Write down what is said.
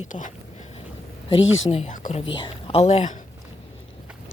То різної крові. Але.